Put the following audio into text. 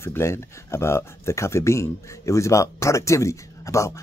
Blend, about the coffee bean. It was about productivity, about